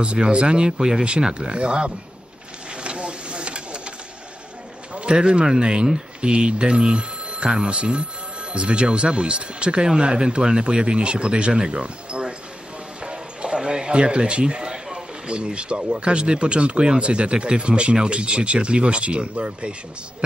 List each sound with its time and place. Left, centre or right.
0.0 s speech: right
0.7 s speech: centre
1.3 s speech: right
2.7 s a sound: right
5.1 s speech: right
11.7 s a sound: right
13.0 s music: right
13.6 s speech: right
14.7 s a sound: centre
15.2 s speech: right